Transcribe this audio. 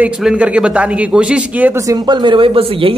Explain करके बताने की कोशिश की है। तो सिंपल मेरे भाई बस यही।